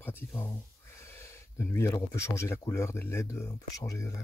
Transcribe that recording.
Pratique de nuit. Alors on peut changer la couleur des LED, on peut changer.